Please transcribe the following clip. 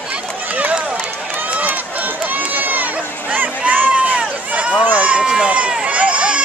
All right, that's enough.